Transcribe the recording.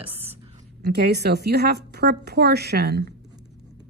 Okay, so if you have proportion,